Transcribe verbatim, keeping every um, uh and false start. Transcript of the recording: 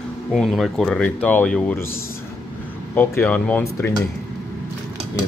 Un re, kur arī tāljūras okeāna monstriņi.